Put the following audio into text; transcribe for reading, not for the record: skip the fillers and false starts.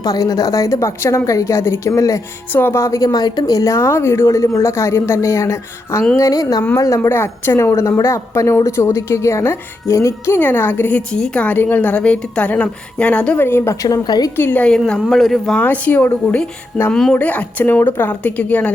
പറയുന്നത്. അതായത് ഭക്ഷണം കഴിക്കാതിരിക്കും അല്ലേ? സ്വാഭാവികമായിട്ടും എല്ലാ വീടുകളിലുമുള്ള കാര്യം തന്നെയാണ്. അങ്ങനെ നമ്മൾ നമ്മുടെ അച്ഛനോട്, നമ്മുടെ അപ്പനോട് ചോദിക്കുകയാണ്, എനിക്ക് ഞാൻ ആഗ്രഹിച്ച് ഈ കാര്യങ്ങൾ നിറവേറ്റി തരണം, ഞാൻ അതുവരെയും ഭക്ഷണം കഴിക്കില്ല എന്ന് നമ്മളൊരു വാശിയോടുകൂടി നമ്മുടെ അച്ഛനോട് പ്രാർത്ഥിക്കുകയാണ്.